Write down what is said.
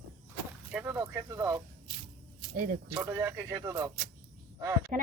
খেতে দাও, খেতে দাও। এই দেখুন, ছোট যাকে খেতে দাও। হ্যাঁ। এখানে।